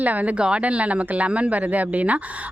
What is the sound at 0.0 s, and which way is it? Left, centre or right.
Speech, right.